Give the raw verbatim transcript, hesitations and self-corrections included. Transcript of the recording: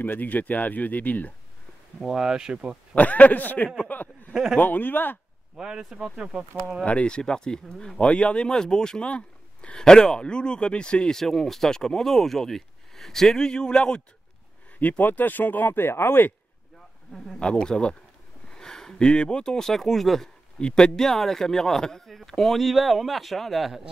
Il m'a dit que j'étais un vieux débile. Ouais, je sais pas. Je sais pas. Bon, on y va? Ouais, allez, c'est parti, on va par là. Allez, c'est parti. Regardez-moi ce beau chemin. Alors, Loulou, comme il sait, c'est son stage commando aujourd'hui. C'est lui qui ouvre la route. Il protège son grand-père. Ah oui. Ah bon, ça va. Il est beau ton sac rouge là. Il pète bien hein, la caméra. On y va, on marche hein, là.